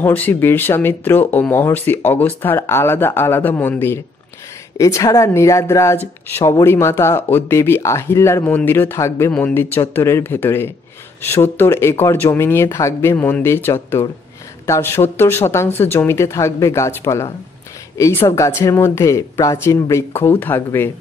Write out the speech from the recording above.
মহর্ষি বিশ্বামিত্র ও মহর্ষি অগস্ত্যার আলাদা আলাদা মন্দির। এছাড়া নিরাদরাজ, শবরী মাতা ও দেবী আহিল্যার মন্দিরও থাকবে মন্দির চত্বরের ভেতরে। 70 একর জমি নিয়ে থাকবে মন্দির চত্বর। তার 70% জমিতে থাকবে গাছপালা। এইসব গাছের মধ্যে প্রাচীন বৃক্ষও থাকবে।